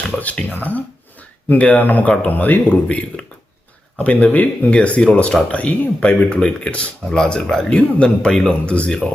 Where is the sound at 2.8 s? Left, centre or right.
Centre.